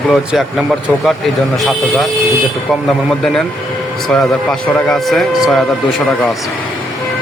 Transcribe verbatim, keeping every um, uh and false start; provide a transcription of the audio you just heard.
এগুলো হচ্ছে এক নম্বর চৌকাট, এই জন্য সাত হাজার। যদি একটু কম দামের মধ্যে নেন, ছয় হাজার পাঁচশো টাকা আছে, ছয় হাজার দুশো টাকা আছে।